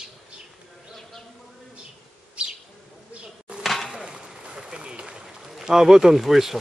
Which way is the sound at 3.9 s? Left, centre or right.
Right.